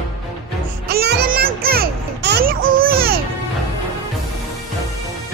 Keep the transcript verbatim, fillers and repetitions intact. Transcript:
என்னோட மக்கள், என் உயிர்.